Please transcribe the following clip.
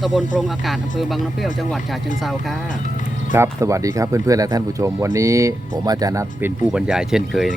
ตำบลโพรงอากาศอำเภอบางน้ำเปรี้ยวจังหวัดฉะเชิงเทราค่ะ ครับสวัสดีครับเพื่อนๆและท่านผู้ชมวันนี้ผมอาจารย์นัทเป็นผู้บรรยายเช่นเคย